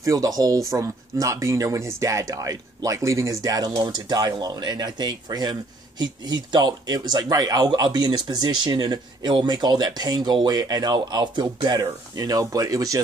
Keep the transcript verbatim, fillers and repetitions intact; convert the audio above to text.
Fill the hole from not being there when his dad died, like leaving his dad alone to die alone. And I think for him, he, he thought it was like, right, I'll, I'll be in this position and it will make all that pain go away and I'll, I'll feel better, you know. But it was just